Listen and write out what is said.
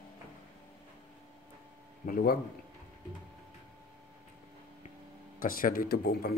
Maluwag. Kasya dito buong pamilya.